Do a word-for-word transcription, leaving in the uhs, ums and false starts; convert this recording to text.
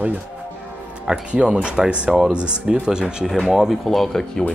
Olha. Aqui, ó, onde está esse Aorus escrito, a gente remove e coloca aqui o